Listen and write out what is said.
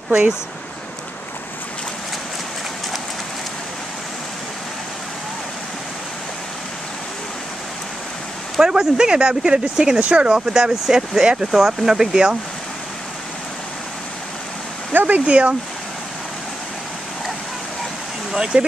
Please. What I wasn't thinking about, we could have just taken the shirt off, but that was the afterthought, but no big deal. No big deal.